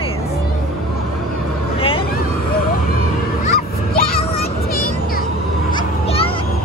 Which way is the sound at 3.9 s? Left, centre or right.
Left.